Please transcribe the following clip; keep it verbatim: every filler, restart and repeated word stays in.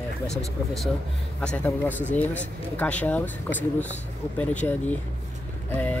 É, conversamos com o professor, acertamos nossos erros, encaixamos, conseguimos o pênalti ali. É,